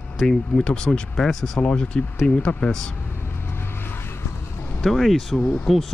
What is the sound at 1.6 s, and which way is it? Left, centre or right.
Speech, left.